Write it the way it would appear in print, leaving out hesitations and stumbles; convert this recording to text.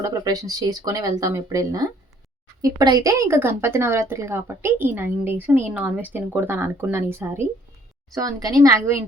కూడా ప్రిపరేషన్స్ చేసుకొని వెళ్తాం ఎప్పుడు వెళ్ళినా. ఇప్పుడైతే ఇంకా గణపతి నవరాత్రులు కాబట్టి ఈ 9 డేస్ నేను నాన్ వెజ్ తినకూడదు అని అనుకున్నాను ఈసారి. సో అందుకని మ్యాక్సిమం.